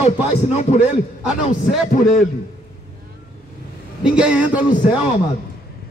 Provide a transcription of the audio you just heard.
Ao Pai senão por Ele, a não ser por Ele. Ninguém entra no céu, amado.